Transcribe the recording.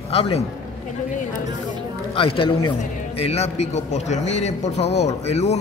Hablen. Ahí está la unión. El ápico posterior. Miren, por favor, el 1.